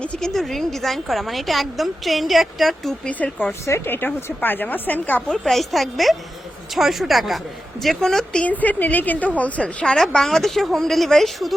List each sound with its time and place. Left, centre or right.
0.2 s a woman's voice: centre
3.4 s a woman's voice: left
5.3 s a woman's voice: centre
8.4 s a woman's voice: left; by 11.5 s centre